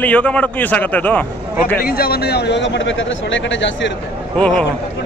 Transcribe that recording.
ಇಲ್ಲಿ ಯೋಗ ಮಾಡೋಕ್ಕೂ ಯೂಸ್ ಆಗುತ್ತೆ ಇದು. ಓಕೆ. ಬೆಳಗಿನ ಜಾವವನ್ನು ಯೋಗ ಮಾಡಬೇಕಾದ್ರೆ ಸೊಳ್ಳೆ ಕಡೆ ಜಾಸ್ತಿ ಇರುತ್ತೆ. ಓಹೋ.